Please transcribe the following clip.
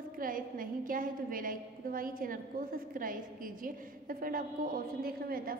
Subscribe नहीं किया है तो बेल आइकन दबाइए, चैनल को सब्सक्राइब कीजिए। तो फ्रेंड आपको ऑप्शन देखने में आता है।